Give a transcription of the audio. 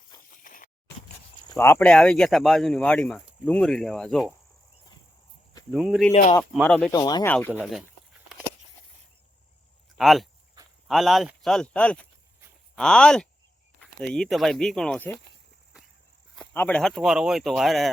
તો આપણે આવી ગયા હતા બાજુની વાડીમાં ડુંગળી લેવા. જો ડુંગળી લેવા મારો બેટો વાહે આવતો લાગે. હાલ હાલ હાલ, ચલ ચલ હાલ. તો એ તો ભાઈ બીકણો છે. આપણે હથવારો હોય તો હારે.